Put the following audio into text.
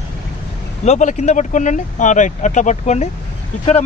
లోపల కింద పట్టుకోండి, రైట్ అట్లా పట్టుకోండి. ఇక్కడ.